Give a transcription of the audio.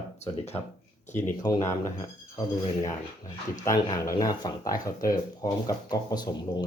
สวัสดีครับ คลินิกห้องน้ำนะฮะ เข้าดูเนินงานนะติดตั้งอ่างล้างหน้าฝั่งใต้เคาน์เตอร์ พร้อมกับก๊อกผสมลง